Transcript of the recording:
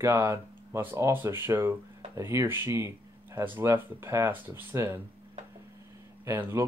God must also show that he or she has left the past of sin and